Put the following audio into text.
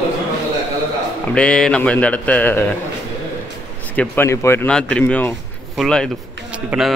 அப்படியே நம்ம இந்த இடத்த ஸ்கிப் பண்ணி போயிட்டோம்னா திரும்பியும் ஃபுல்லாக இது இப்போ நான்.